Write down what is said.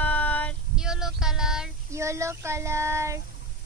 Yellow color. Yellow color.